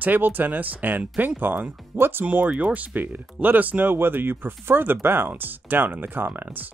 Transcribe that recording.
Table tennis and ping pong, what's more your speed? Let us know whether you prefer the bounce down in the comments.